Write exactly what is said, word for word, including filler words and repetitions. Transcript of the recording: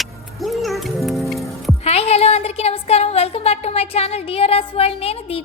Hi, hello, అందరికీ నమస్కారం. Welcome back to my channel Deora's World. నేను.